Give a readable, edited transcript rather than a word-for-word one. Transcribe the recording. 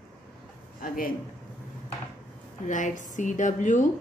Again, write CW.